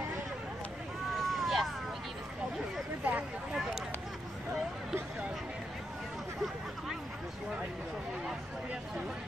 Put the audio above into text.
Yes, we gave it to You're back. Okay.